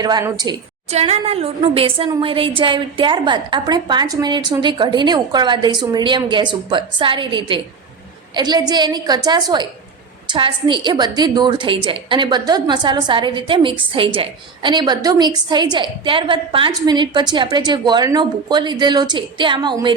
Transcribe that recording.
ઉમેરવાનું છે. ચણાના લોટનું બેસન ઉમેરાઈ જાય ત્યારબાદ આપણે 5 મિનિટ સુધી કઢીને ઉકળવા દઈશું મીડિયમ ગેસ ઉપર સારી રીતે, એટલે જે એની કચાશ હોય છાશની એ બધી દૂર થઈ જાય અને બધો જ મસાલો સારી રીતે મિક્સ થઈ જાય. અને એ બધું મિક્સ થઈ જાય ત્યારબાદ 5 મિનિટ પછી આપણે જે ગોળનો ભૂકો લીધેલો છે તે આમાં ઉમેરી.